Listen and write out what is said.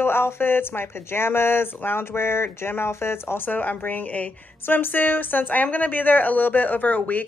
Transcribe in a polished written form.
Outfits, my pajamas, loungewear, gym outfits. Also, I'm bringing a swimsuit since I am going to be there a little bit over a week.